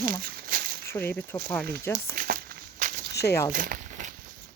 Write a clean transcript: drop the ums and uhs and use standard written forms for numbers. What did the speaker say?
Ama şurayı bir toparlayacağız. Şey aldım.